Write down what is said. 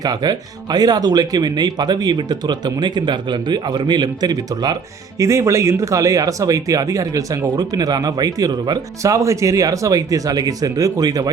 அயராது உழைக்கும் என்னை பதவியை விட்டு துரத்த முனைகின்றார்கள் என்று அவர் மேலும் தெரிவித்துள்ளார். இதேவேளை இன்று காலை அரச வைத்திய அதிகாரிகள் சங்க உறுப்பினரான வைத்தியர் ஒருவர் சாவகச்சேரி அரச வைத்தியசாலைக்கு சென்று குறித்த